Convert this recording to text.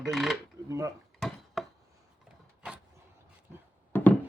Дає на.